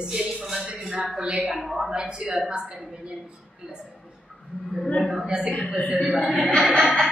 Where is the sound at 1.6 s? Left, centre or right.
Centre.